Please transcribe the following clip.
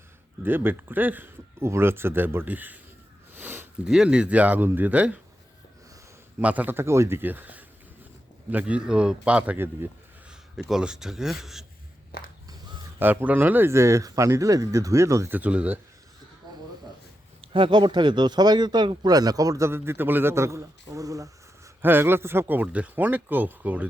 দিয়ে বেড করে উপরে হচ্ছে দেয় বডি দিয়ে, নিচ দিয়ে আগুন দিয়ে দেয়। মাথাটা থাকে ওই দিকে নাকি ও পা থাকে এদিকে, এই কলসটাকে। আর পুরানো হলে এই যে পানি দিলে এদিক দিয়ে ধুয়ে নদীতে চলে যায়। হ্যাঁ, কবর থাকে তো, সবাইকে তো আর পুরায় না, কবর যাদের দিতে বলে যায় তারা। কবরগুলা। হ্যাঁ, এগুলো তো সব কবর দেয়, অনেক কবর।